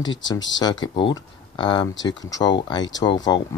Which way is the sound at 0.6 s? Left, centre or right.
Centre.